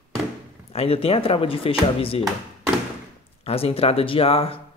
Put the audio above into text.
Ainda tem a trava de fechar a viseira. As entradas de ar.